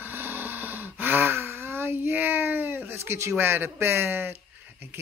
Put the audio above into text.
Ah, yeah. Let's get you out of bed and get